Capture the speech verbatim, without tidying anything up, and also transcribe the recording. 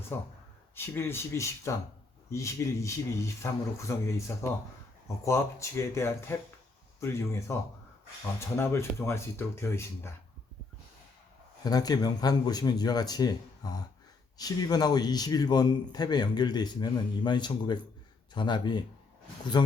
십일, 십이, 십삼, 이십일, 이십이, 이십삼으로 구성이 되어 있어서 어, 고압 측에 대한 탭을 이용해서 어, 전압을 조정할 수 있도록 되어 있습니다. 변압기 명판 보시면 이와 같이 어, 십이 번하고 이십일 번 탭에 연결되어 있으면 이만 이천구백 전압이 구성.